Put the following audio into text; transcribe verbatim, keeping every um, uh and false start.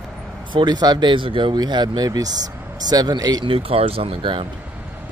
forty-five days ago, we had maybe seven, eight new cars on the ground.